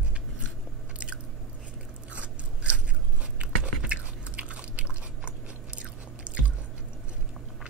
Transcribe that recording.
(no speech)